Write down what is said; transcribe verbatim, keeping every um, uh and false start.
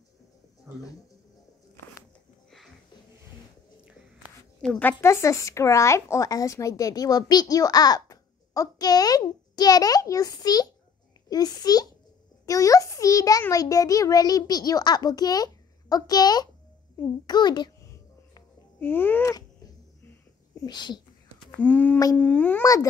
Hello. You better subscribe or else my daddy will beat you up. Okay? Get it? You see? You see? Do you see that my daddy really beat you up, okay? Okay? Good. Mm. Let me see. My mother.